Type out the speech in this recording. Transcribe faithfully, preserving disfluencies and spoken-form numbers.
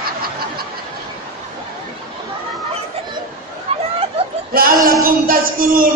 La'allakum tashkurun.